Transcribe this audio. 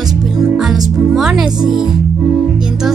A los pulmones y entonces.